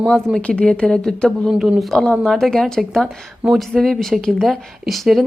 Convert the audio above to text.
Olmaz mı ki diye tereddütte bulunduğunuz alanlarda gerçekten mucizevi bir şekilde işlerin